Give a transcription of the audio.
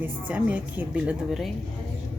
Місця м'які біля дверей.